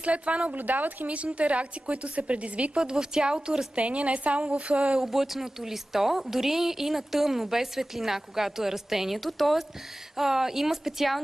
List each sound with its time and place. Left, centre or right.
0.0 s a woman's voice: right
0.6 s speech: right
1.0 s a woman's voice: right
2.8 s a woman's voice: right
3.7 s a woman's voice: right
5.0 s a woman's voice: centre
9.1 s a woman's voice: centre